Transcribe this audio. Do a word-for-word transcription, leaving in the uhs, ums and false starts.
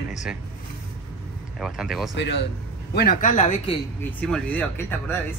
Sí, sí. Es bastante cosa. Pero, bueno, acá la vez que hicimos el video, ¿qué te acordás de?